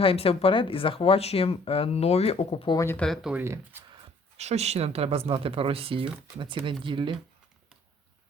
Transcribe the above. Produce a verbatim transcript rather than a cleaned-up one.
Двигаємося вперед і захвачуємо е, нові окуповані території. Що ще нам треба знати про Росію на цій неділі?